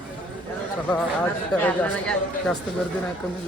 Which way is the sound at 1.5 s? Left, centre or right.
Centre.